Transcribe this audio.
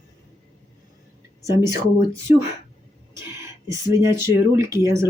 Замість холодцю із свинячої рульки я зробила.